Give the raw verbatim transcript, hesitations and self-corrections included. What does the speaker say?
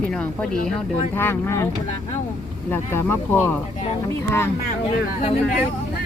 พี่น้องพอดีเฮาเดินทางมา แล้วก็มาพอทางทาง